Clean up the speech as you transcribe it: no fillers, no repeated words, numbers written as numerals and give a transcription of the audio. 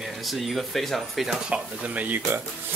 是一个非常非常好的这么一个。